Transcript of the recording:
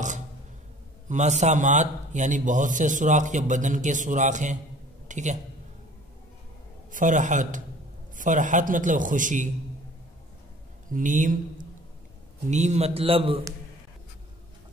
मसामात यानी बहुत से सुराख या बदन के सुराख हैं, ठीक है। फरहत, फरहत मतलब खुशी। नीम, नीम मतलब।